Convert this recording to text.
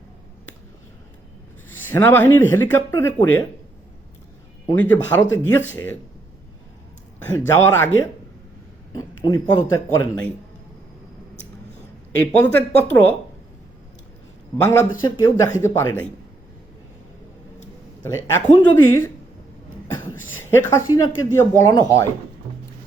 সেনাবাহিনীর হেলিকপ্টারে করে উনি যে ভারতে গিয়েছে, যাওয়ার আগে উনি পদত্যাগ করেন নাই। এই পদত্যাগপত্র বাংলাদেশের কেউ দেখাইতে পারে নাই। তাহলে এখন যদি শেখ হাসিনাকে দিয়ে বলানো হয়।